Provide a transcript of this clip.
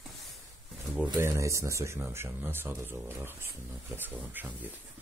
Burada yəni heç nə sökməmişəm mən, sadəcə olaraq üstündən kraskalamışam, gedib.